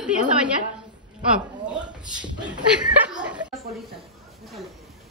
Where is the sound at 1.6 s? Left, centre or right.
Centre.